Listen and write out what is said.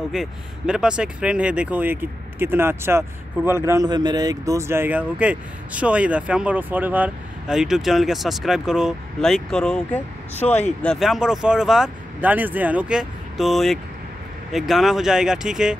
Okay, मेरे पास एक friend है, देखो ये कितना अच्छा फुटबॉल ग्राउंड है, मेरा एक दोस्त जाएगा। Okay, so I the फैम्बर forever YouTube channel के सब्सक्राइब करो, लाइक करो। Okay, so I the फैम्बर forever Danish Dhyan. Okay, तो एक गाना हो जाएगा, ठीक है।